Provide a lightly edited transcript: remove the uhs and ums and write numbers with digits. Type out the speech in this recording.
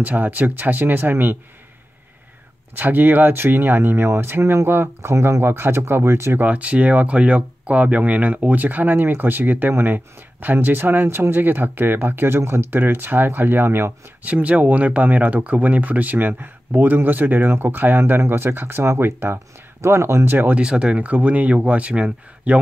자, 즉 자신의 삶이 자기가 주인이 아니며 생명과 건강과 가족과 물질과 지혜와 권력과 명예는 오직 하나님의 것이기 때문에 단지 선한 청지기답게 맡겨준 것들을 잘 관리하며 심지어 오늘 밤이라도 그분이 부르시면 모든 것을 내려놓고 가야 한다는 것을 각성하고 있다. 또한 언제 어디서든 그분이 요구하시면.